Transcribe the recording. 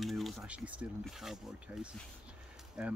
New, it was actually still in the cardboard casing.